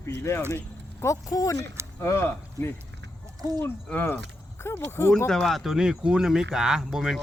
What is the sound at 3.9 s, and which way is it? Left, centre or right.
Speech, left.